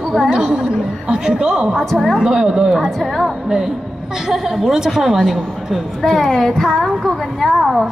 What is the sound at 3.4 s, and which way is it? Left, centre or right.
A woman's voice, centre.